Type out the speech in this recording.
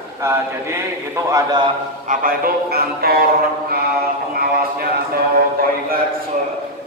Nah, jadi itu ada apa itu kantor pengawasnya atau toilet.